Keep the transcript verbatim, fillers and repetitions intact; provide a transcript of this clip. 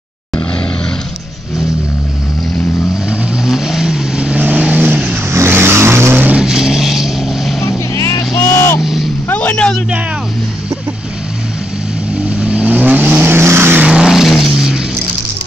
Fucking asshole! My windows are down!